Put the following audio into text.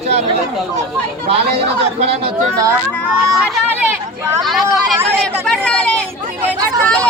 College నుంచి ఎక్కడైనా వచ్చిండా? రాలే. ఎవ్వరు రాలే.